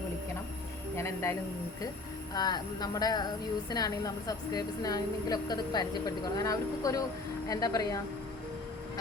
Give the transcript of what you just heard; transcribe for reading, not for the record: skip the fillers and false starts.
വിളിക്കണം. ഞാൻ എന്തായാലും നിങ്ങൾക്ക് നമ്മുടെ വ്യൂസിനാണെങ്കിലും നമ്മുടെ സബ്സ്ക്രൈബേഴ്സിനാണെങ്കിലൊക്കെ അത് പരിചയപ്പെടുത്തി കൊടുക്കണം. കാരണം അവർക്കൊക്കെ ഒരു എന്താ പറയുക.